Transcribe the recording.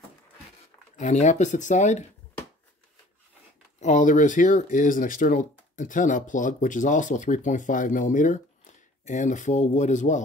On the opposite side, all there is here is an external antenna plug, which is also 3.5 millimeter, and the full wood as well.